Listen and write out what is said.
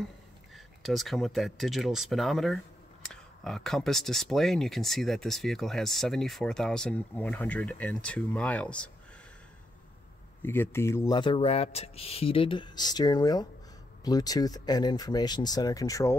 It does come with that digital speedometer, compass display, and you can see that this vehicle has 74,102 miles. You get the leather-wrapped heated steering wheel, Bluetooth and information center control.